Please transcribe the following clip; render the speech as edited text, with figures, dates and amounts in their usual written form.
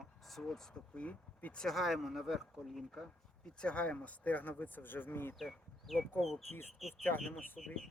Свод стопи, підтягаємо наверх колінка, підтягаємо стегна, ви це вже вмієте, лобкову кістку втягнемо сюди.